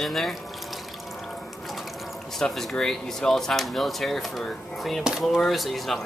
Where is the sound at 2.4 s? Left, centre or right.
Centre.